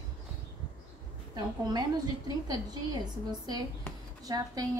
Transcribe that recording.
Então, com menos de 30 dias, você já tem